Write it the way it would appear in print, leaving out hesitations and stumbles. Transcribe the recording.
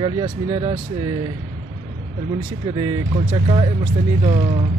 Regalías mineras, el municipio de Colchacá hemos tenido